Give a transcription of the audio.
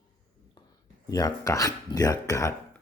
ยากาศ ยากาศ